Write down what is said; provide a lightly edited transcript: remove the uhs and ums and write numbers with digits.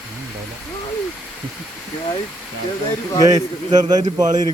ചെറുതായിട്ട് പാളി.